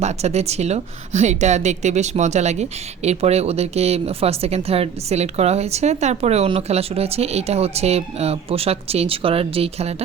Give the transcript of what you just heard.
বাচ্চাদের ছিল, এটা দেখতে বেশ মজা লাগে। এরপরে ওদেরকে first, second, third select করা হয়েছে। তারপরে অন্য খেলা শুরু হয়েছে। এটা হচ্ছে পোশাক চেঞ্জ করার যেই খেলাটা।